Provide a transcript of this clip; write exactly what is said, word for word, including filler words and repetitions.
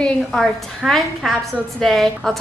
Our time capsule today. I'll